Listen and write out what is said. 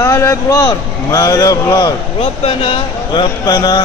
Ma'al ebrar. Ma'al ebrar. Rabbena. Rabbena.